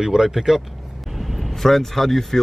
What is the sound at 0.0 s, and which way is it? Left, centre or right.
Speech, centre.